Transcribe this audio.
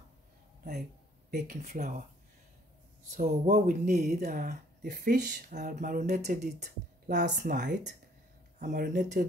like baking flour. So what we need are the fish. I marinated it last night. I marinated.